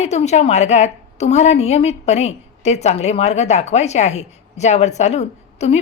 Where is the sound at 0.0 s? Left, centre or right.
Left.